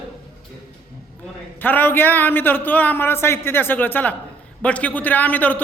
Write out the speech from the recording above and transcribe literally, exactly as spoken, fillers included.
ठराव घ्या, आम्ही धरतो, आम्हाला साहित्य द्या सगळं. चला, भटके कुत्रे आम्ही धरतो.